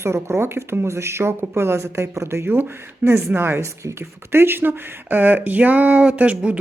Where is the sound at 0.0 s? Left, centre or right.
Right.